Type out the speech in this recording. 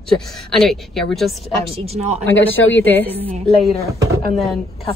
Anyway, yeah, we're just actually, do you know what? I'm going to show you this later, and then.